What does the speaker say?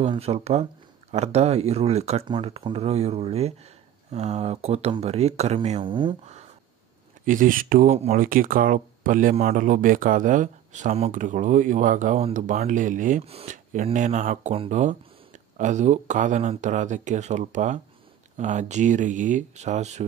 ಒಂದು ಸ್ವಲ್ಪ ಅರ್ಧ ಈರುಳ್ಳಿ ಕಟ್ ಮಾಡಿಟ್ಕೊಂಡಿರೋ ಈರುಳ್ಳಿ, ಕೊತ್ತಂಬರಿ, ಕರಿಬೇವು. ಇದಿಷ್ಟು ಮೊಳಕೆ ಕಾಳು ಪಲ್ಯ ಮಾಡಲು ಬೇಕಾದ ಸಾಮಗ್ರಿಗಳು. ಇವಾಗ ಒಂದು ಬಾಣಲೆಯಲ್ಲಿ ಎಣ್ಣೆನ ಹಾಕ್ಕೊಂಡು ಅದು ಕಾದ ನಂತರ ಅದಕ್ಕೆ ಸ್ವಲ್ಪ ಜೀರಿಗೆ, ಸಾಸಿವೆ.